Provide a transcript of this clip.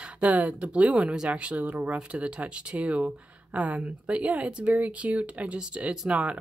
The blue one was actually a little rough to the touch too. But yeah, it's very cute. It's not a